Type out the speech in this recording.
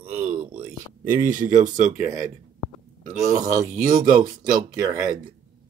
Oh boy. Maybe you should go soak your head. Oh, you go soak your head.